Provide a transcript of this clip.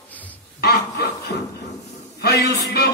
اکھ پٔہر۔ فیصبغ